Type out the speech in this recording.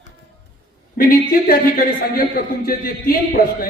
मी निश्चित त्या ठिकाणी सांगेल का तुमचे जे तीन प्रश्न.